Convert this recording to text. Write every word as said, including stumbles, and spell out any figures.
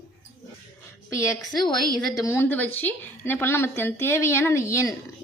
இப்போ x, Y, Z மூணு வச்சு என்ன பண்ணலாம்? நம்ம தே- தேவையான அந்த எண்.